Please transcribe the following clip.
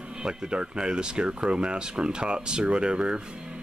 Like the Dark Knight of the Scarecrow mask from Topps or whatever.